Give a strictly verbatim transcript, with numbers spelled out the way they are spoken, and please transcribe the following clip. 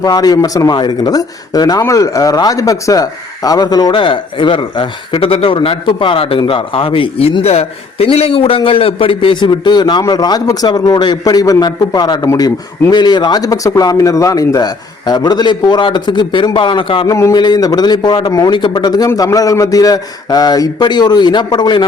பாரிய விமர்சனமாக இருக்கின்றது. நாமல் ராஜபக்ச அவர்களோட இவர் கிட்டத்தட்ட ஒரு நட்பு பாராட்டுகின்றார். ஆகவே இந்த தென்னிலங்கை ஊடகங்கள் எப்படி பேசிவிட்டு நாமல் ராஜபக்ச அவர்களோட எப்படி இவர் நட்பு பாராட்ட முடியும்? உண்மையிலேயே ராஜபக்ச குழாமினர் தான் இந்த விடுதலை போராட்டத்துக்கு பெரும்பாலான காரணம். உண்மையிலேயே இந்த விடுதலை போராட்டம் மௌனிக்கப்பட்டதுக்கும் தமிழர்கள் மத்தியில இப்படி ஒரு இனப்படுகொலை.